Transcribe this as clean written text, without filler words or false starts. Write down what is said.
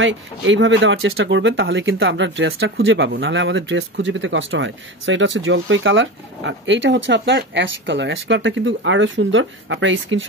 এইভাবে দেওয়ার চেষ্টা করবেন, তাহলে কিন্তু আমরা ড্রেসটা খুঁজে পাবো, নাহলে আমাদের ড্রেস খুঁজে পেতে কষ্ট হয়। সো এটা হচ্ছে জলপাই কালার, আর এইটা হচ্ছে আপনার ash colour. Ash কালারটা কিন্তু আরো সুন্দর। আপনারা স্ক্রিনশট।